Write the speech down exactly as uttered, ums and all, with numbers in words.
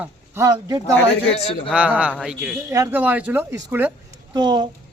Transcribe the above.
হ্যাঁ, গেট দেওয়া হয়েছিল। হ্যাঁ হ্যাঁ হ্যাঁ গেট এর দেওয়া হয়েছিল স্কুলে তো।